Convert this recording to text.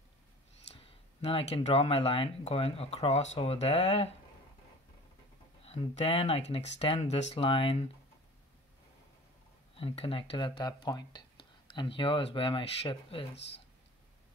Then I can draw my line going across over there, and then I can extend this line and connect it at that point. And here is where my ship is.